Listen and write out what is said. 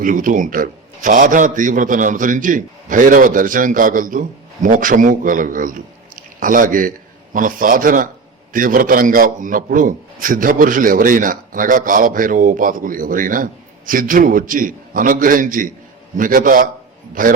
వెలుగుతూ ఉంటారు. సాధన తీవ్రతను అనుసరించి భైరవ దర్శనం కాగలదు, మోక్షము కలగలదు. అలాగే మన సాధన తీవ్రతరంగా ఉన్నప్పుడు సిద్ధపురుషులు ఎవరైనా, అనగా కాలభైరవోపాసకులు ఎవరైనా సిద్ధులు వచ్చి అనుగ్రహించి మిగతా భైరవ